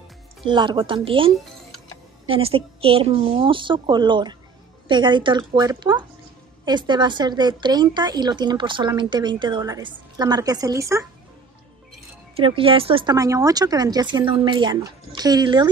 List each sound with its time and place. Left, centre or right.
0.5 s a woman's voice: centre
12.4 s a woman's voice: centre